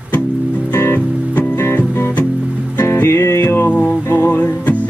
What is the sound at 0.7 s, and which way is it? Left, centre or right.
Music, left.